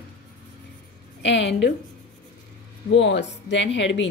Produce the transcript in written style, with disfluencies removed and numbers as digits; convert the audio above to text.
And was than had been.